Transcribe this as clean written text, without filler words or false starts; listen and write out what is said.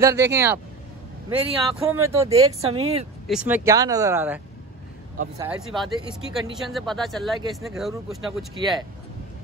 इधर देखें आप, मेरी आंखों में तो देख समीर, इसमें क्या नजर आ रहा है। अब जाहिर सी बात है, इसकी कंडीशन से पता चल रहा है कि इसने जरूर कुछ ना कुछ किया है।